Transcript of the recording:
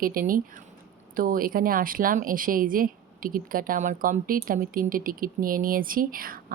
কেটে নিই। তো এখানে আসলাম, এসে এই যে টিকিট কাটা আমার কমপ্লিট। আমি 3টে টিকিট নিয়ে নিয়েছি।